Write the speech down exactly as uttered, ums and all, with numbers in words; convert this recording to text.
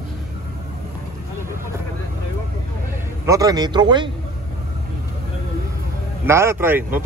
No trae nitro, güey. Nada trae. No.